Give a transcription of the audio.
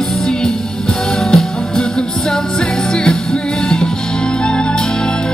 Un peu comme Saint-Exupéry.